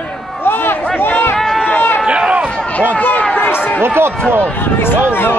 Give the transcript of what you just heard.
One. Look up, 12. No, no.